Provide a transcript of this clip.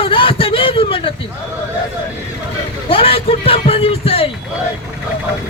சர்வதேச நீதிமன்றத்தில் கொலை குற்றம் பதிவு செய்.